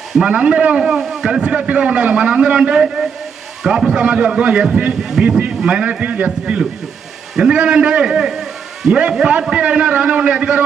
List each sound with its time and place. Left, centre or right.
0.2 s a man's voice: right
5.9 s a man's voice: right